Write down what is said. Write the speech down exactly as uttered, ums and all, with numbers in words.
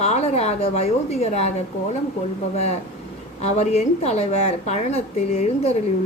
பாலராக வயோதிகராக கோலம் கொள்பவர். அவர் என் தலைவர். பழனத்தில் எழுந்தருளியுள்ள.